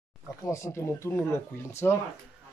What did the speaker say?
Acum suntem în turnul locuință.